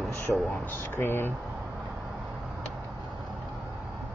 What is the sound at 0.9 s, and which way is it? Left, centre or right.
Speech, left.